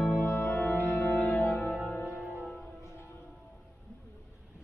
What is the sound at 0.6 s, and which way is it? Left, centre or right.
Music, left.